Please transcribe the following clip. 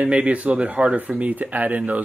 maybe it's a little bit harder for me to add in those.